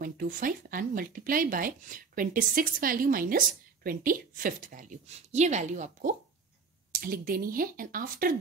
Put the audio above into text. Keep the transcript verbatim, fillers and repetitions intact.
Point two five and multiply by twenty six value minus twenty fifth value. ये value आपको लिख देनी है। And after.